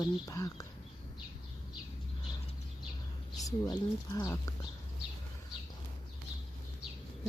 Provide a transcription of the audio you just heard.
วนผัก สวนผัก